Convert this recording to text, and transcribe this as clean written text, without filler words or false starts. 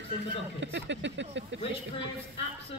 In the bucket, which proves absolutely.